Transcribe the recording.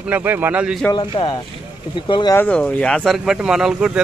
పోయి మనల్ని చూసేవాళ్ళంతా తిక్కోళ్ళు కాదు, యాసరికి బట్టి మనల్ని కూడా.